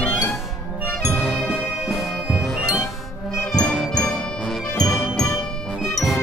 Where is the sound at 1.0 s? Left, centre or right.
Centre.